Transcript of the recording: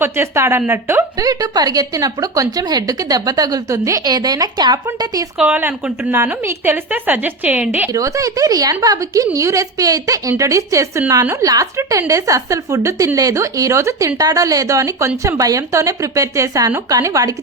వచ్చేస్తాడన్నట్టు. అటు ఇటు పరిగెత్తినప్పుడు కొంచెం హెడ్ కి దెబ్బ తగులుతుంది. ఏదైనా క్యాప్ ఉంటే తీసుకోవాలనుకుంటున్నాను, మీకు తెలిస్తే సజెస్ట్ చేయండి. ఈ రోజు అయితే రియాన్ బాబుకి న్యూ రెసిపీ అయితే ఇంట్రొడ్యూస్ చేస్తున్నాను. లాస్ట్ 10 డేస్ అస్సలు ఫుడ్ తినలేదు. ఈ రోజు తింటాడో లేదో అని కొంచెం భయంతోనే ప్రిపేర్ చేశాను. కానీ వాడికి